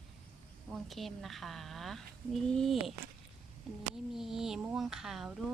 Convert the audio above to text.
ม่วงเข้มนะคะ นี่ อันนี้มีม่วงขาวด้